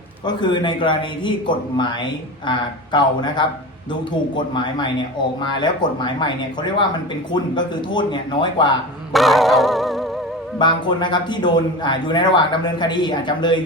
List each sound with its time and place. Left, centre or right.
0.3 s a man's voice: centre
9.1 s dog: centre
10.6 s a man's voice: left